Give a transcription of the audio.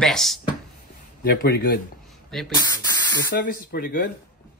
Best. They're pretty good. They're pretty good. The service is pretty good.